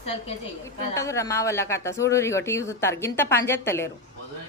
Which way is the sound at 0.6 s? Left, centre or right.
Centre.